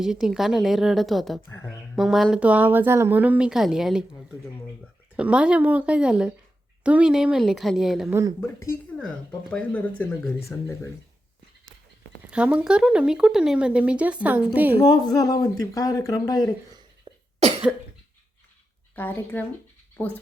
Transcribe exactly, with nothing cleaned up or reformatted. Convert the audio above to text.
जितीन कान्हा लय रडत होता. मग मला तो आवाज आला म्हणून मी खाली आले. मग तुझ्यामुळे झालं. माझ्यामुळं काय झालं? तुम्ही नाही म्हणले खाली यायला म्हणून. बरं ठीक आहे ना, पप्पा येणारच आहे ना घरी संध्याकाळी. हा मग करू ना, मी कुठं नाही म्हणते, मी जस्ट सांगते. फ्लॉप झाला म्हणते कार्यक्रम डायरेक्ट. कार्यक्रम. पोस्ट.